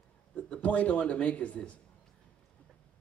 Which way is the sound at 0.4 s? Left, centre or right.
Left.